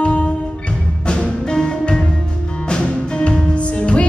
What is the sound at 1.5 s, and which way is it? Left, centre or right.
Music, left.